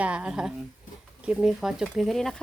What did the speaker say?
นะคะ คลิปนี้ขอจบเพียงแค่นี้นะคะ